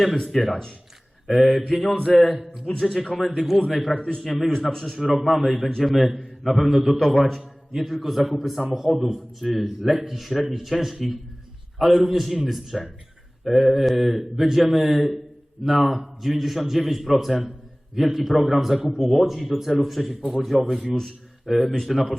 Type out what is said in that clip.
Będziemy wspierać. Pieniądze w budżecie Komendy Głównej praktycznie my już na przyszły rok mamy i będziemy na pewno dotować nie tylko zakupy samochodów, czy lekkich, średnich, ciężkich, ale również inny sprzęt. Będziemy na 99% wielki program zakupu łodzi do celów przeciwpowodziowych już myślę na początku.